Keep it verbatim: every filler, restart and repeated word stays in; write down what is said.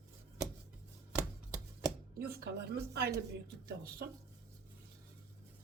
Yufkalarımız aynı büyüklükte olsun.